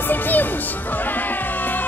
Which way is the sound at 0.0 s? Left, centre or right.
Left.